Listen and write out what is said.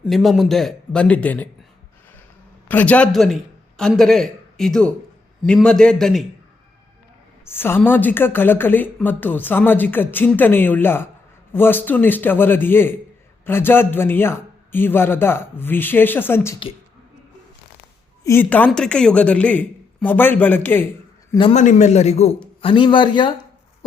ನಿಮ್ಮ ಮುಂದೆ ಬಂದಿದ್ದೇನೆ. ಪ್ರಜಾಧ್ವನಿ ಅಂದರೆ ಇದು ನಿಮ್ಮದೇ ದನಿ. ಸಾಮಾಜಿಕ ಕಳಕಳಿ ಮತ್ತು ಸಾಮಾಜಿಕ ಚಿಂತನೆಯುಳ್ಳ ವಸ್ತುನಿಷ್ಠ ವರದಿಯೇ ಪ್ರಜಾಧ್ವನಿಯ ಈ ವಾರದ ವಿಶೇಷ ಸಂಚಿಕೆ. ಈ ತಾಂತ್ರಿಕ ಯುಗದಲ್ಲಿ ಮೊಬೈಲ್ ಬಳಕೆ ನಮ್ಮ ನಿಮ್ಮೆಲ್ಲರಿಗೂ ಅನಿವಾರ್ಯ.